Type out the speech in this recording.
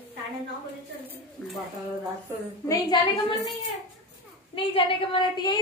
9:30 बजे चलते। नहीं जाने का मन नहीं है, नहीं जाने का मन है तो यही।